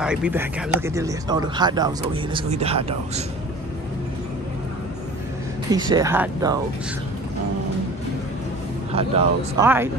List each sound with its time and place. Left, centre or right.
0.0 s speech: centre
5.7 s speech: centre
8.9 s speech: centre